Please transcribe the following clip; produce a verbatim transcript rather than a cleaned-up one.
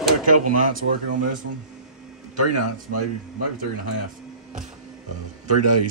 Got a couple nights working on this one. Three nights, maybe, maybe three and a half. Uh, three days.